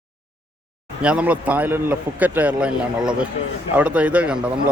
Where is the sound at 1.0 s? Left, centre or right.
Centre.